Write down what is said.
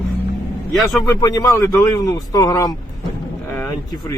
Я, щоб ви понімали, долив, ну, 100 грам антифризу.